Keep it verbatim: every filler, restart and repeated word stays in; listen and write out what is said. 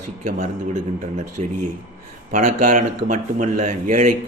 ரசிக்க மறந்து விடுகின்றனர் செடியை. பணக்காரனுக்கு மட்டுமல்ல, ஏழைக்கு.